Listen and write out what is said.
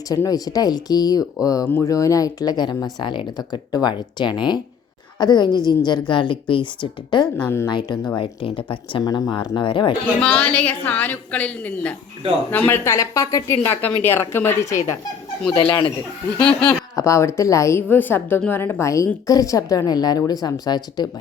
വെളിച്ചെണ്ണ ഒഴിച്ചിട്ട് അതിലേക്ക് ഈ മുഴുവനായിട്ടുള്ള ഗരം മസാലയുടെ ഇതൊക്കെ ഇട്ട് വഴറ്റണേ. അത് കഴിഞ്ഞ് ginger garlic paste ഇട്ടിട്ട് നന്നായിട്ടൊന്ന് വഴറ്റി അതിന്റെ പച്ചമണം മാറുന്ന വരെ വഴറ്റി. ഹിമാലയ സാനുക്കളിൽ നിന്ന് നമ്മൾ തലപ്പാക്കട്ടി ഉണ്ടാക്കാൻ വേണ്ടി ഇറക്കുമതി ചെയ്ത മുതലാണിത്. അപ്പോൾ അവിടുത്തെ ലൈവ് ശബ്ദം എന്ന് പറയുന്നത് ഭയങ്കര ശബ്ദമാണ്. എല്ലാവരും കൂടി സംസാരിച്ചിട്ട്.